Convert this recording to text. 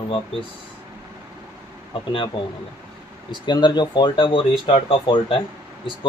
वापस अपने आप ऑन हो गया। इसके अंदर जो फॉल्ट है वो रीस्टार्ट का फॉल्ट है। इसको।